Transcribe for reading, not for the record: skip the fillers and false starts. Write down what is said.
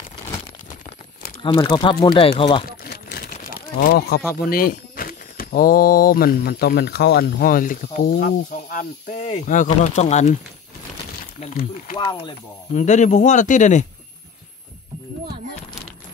ເອົາ ມັນເຂົາພັບໝົດໄດ້ເຂົາວ່າ. ອໍ ເຂົາພັບໝົດນີ້. ໂອ້ ມັນຕ້ອງແມ່ນເຂົ້າອັນຫໍ່ເຫຼັກຕະປູ. ເຂົາພັບສອງອັນເຕ້. ເອີ ເຂົາພັບສອງອັນ. ມັນຂຶ້ນກວ້າງເລີຍບໍ່? ດຽວນີ້ບໍ່ຮົ່ວລະຕິດຽວນີ້. ຮົ່ວໝົດ.